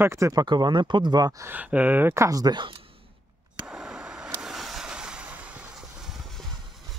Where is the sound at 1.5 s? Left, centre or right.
Right.